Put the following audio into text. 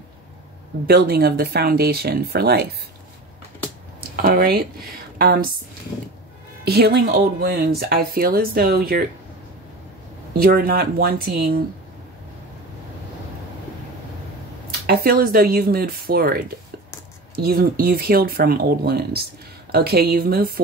Building of the foundation for life. All right. Healing old wounds. I feel as though you're not wanting. I feel as though you've moved forward. You've healed from old wounds. Okay, you've moved forward.